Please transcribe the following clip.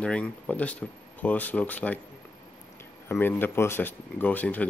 Wondering what does the pulse looks like? I mean the pulse that goes into